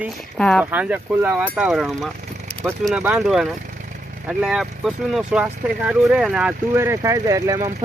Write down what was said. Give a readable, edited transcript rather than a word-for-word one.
તો સાંજે ખુલ્લા વાતાવરણમાં પશુને બાંધવાના, એટલે આ પશુનું સ્વાસ્થ્ય સારું રહે અને આ તુવેરે ખાઈ જાય એટલે એમાં.